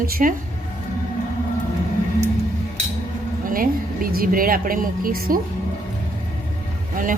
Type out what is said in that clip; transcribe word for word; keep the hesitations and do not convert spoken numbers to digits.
છે અને બીજી બ્રેડ આપણે મૂકીશું અને.